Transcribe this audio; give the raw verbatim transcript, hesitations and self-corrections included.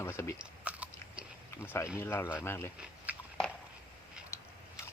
วาซาบิ มาใส่นี่อร่อยมากเลย